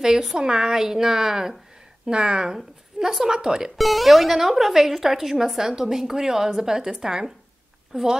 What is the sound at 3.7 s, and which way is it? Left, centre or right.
A woman's voice, centre.